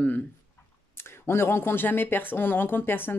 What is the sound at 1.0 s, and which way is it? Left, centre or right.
Speech, left.